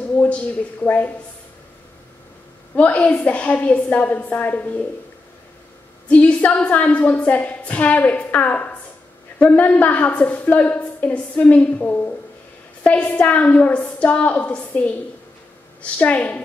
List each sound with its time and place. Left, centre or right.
0.2 s speech: left
2.7 s a woman's voice: centre
6.0 s a woman's voice: centre